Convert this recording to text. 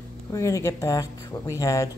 We're going to get back what we had.